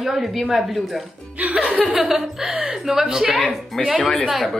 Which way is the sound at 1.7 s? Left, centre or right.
Right.